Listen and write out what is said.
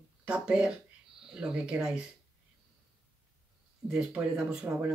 tupper, lo que queráis. Después le damos una buena